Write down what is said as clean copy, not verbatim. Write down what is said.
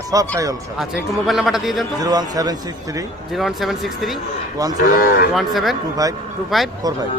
সব সাইওয়াল সব। আচ্ছা, একটু মোবাইল নাম্বারটা দিয়ে দেন তো। 01763 01763 17 17 25 25 45।